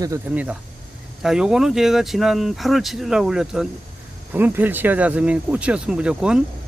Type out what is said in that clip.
해도 됩니다. 자, 요거는 제가 지난 8월 7일날 올렸던 브룸펠시아 자스민 꽃이었으면 무조건.